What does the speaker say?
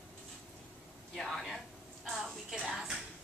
Yeah, Anya? We could ask.